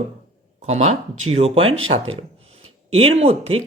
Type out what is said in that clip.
কমা 0.17 এর মধ্যে।